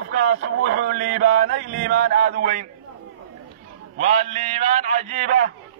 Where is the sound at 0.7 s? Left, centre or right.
Right.